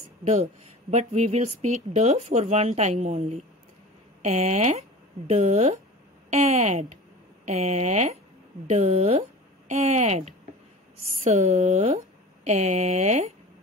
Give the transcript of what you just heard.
D. But we will speak D for one time only. A, D, add. A, D, add. S, A,